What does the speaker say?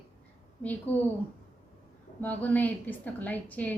మీకు బాగున్నాయి అనిపిస్తే ఒక లైక్ చేయండి.